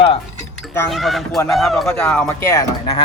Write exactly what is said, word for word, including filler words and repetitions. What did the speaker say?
กังพอสมควรนะครับ เราก็จะเอามาแก้หน่อยนะฮะ